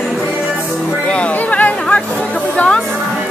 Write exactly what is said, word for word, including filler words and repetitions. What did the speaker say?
Wow. Iedereen hartstikke bedankt.